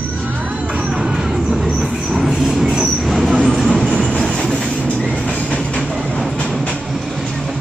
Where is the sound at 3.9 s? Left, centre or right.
Centre.